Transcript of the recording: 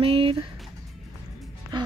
Made.